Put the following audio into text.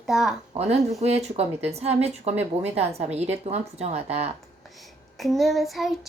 어느 누구의 주검이든 사람의 주검에 몸이 닿은 사람은 이레 동안 부정하다. 그놈은.